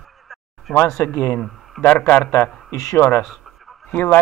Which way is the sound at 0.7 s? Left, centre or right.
Left.